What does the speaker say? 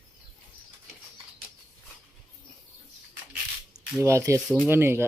หรือว่าเฮ็ดสูงกว่านี้ก็